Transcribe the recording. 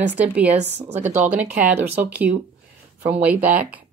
And Stimpy is. It's like a dog and a cat. They're so cute from way back.